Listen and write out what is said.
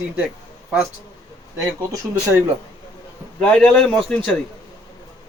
Intact first. দেখেন কত সুন্দর শাড়িগুলো, ব্রাইডালের মসলিন শাড়ি।